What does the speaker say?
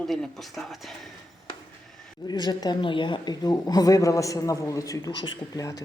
Холодильник поставити. Вже темно, я йду, вибралася на вулицю, йду щось купляти.